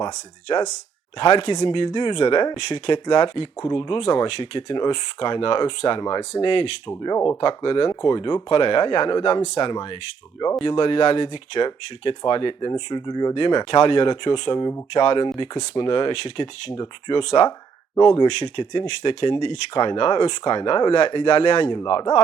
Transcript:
bahsedeceğiz. Herkesin bildiği üzere şirketler ilk kurulduğu zaman şirketin öz kaynağı, öz sermayesi neye eşit oluyor? Ortakların koyduğu paraya, yani ödenmiş sermaye eşit oluyor. Yıllar ilerledikçe şirket faaliyetlerini sürdürüyor, değil mi? Kar yaratıyorsa ve bu karın bir kısmını şirket içinde tutuyorsa ne oluyor şirketin? İşte kendi iç kaynağı, öz kaynağı öyle ilerleyen yıllarda